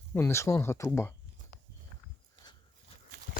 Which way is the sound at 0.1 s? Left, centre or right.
Centre.